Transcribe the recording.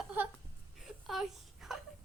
Ay.